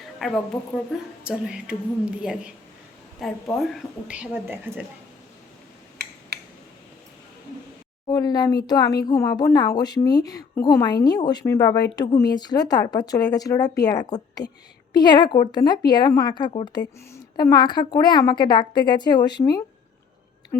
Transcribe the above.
আর বকবক করবো না, চলো একটু ঘুম দিই আগে, তারপর উঠে আবার দেখা যাবে। বললামই তো আমি ঘুমাবো না, অশ্মি ঘুমায়নি, অশ্মির বাবা একটু ঘুমিয়েছিল, তারপর চলে গেছিলো ওরা পেয়ারা করতে, পেয়ারা করতে না পেয়ারা মাখা করতে। তা মাখা করে আমাকে ডাকতে গেছে অশ্মি।